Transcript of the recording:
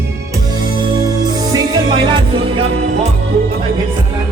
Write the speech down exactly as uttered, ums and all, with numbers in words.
ซิงเกิลใหม่ล่าสุดครับพอคู่กับไอเพชรสารัน